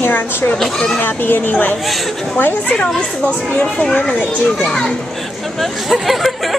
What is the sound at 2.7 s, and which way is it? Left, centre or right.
A child's voice, centre.